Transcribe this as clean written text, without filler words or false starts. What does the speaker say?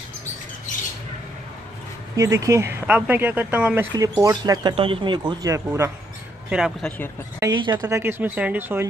ये देखिए, अब मैं क्या करता हूँ, अब मैं इसके लिए पोट सेलेक्ट करता हूँ जिसमें ये घुस जाए पूरा, फिर आपके साथ शेयर करता हूँ। मैं यही चाहता था कि इसमें सैंडी सॉइल।